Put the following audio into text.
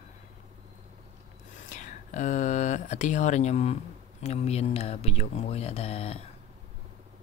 ឧទាហរណ៍ខ្ញុំមានប្រយោគមួយថា។